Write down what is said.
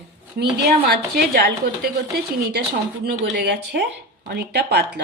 Medium আঁচে জাল করতে করতে চিনিটা সম্পূর্ণ গলে গেছে, অনেকটা পাতলা।